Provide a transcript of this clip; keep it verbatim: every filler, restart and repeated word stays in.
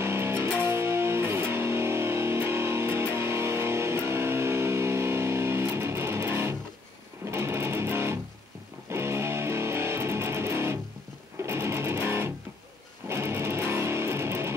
(no speech)